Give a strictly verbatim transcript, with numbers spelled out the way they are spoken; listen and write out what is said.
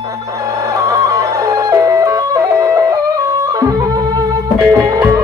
(no speech)